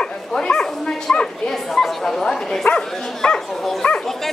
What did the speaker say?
Boris označil dvě zavazadla, kde cítí takovou.